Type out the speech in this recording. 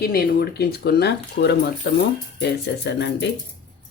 నేను ఉడికించుకున్న కూర మొత్తము వేసేసానండి.